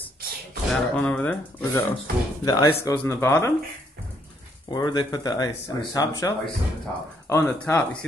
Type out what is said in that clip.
That one over there? The ice goes in the bottom? Where would they put the ice? In the top shelf? Ice on the top. Oh, on the top. You see?